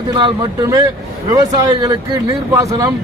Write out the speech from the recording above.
மட்டுமே விவசாயிகளுக்கு நீர்ப்பாசனம்.